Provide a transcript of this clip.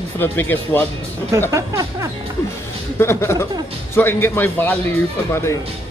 For the biggest one. So I can get my value for money.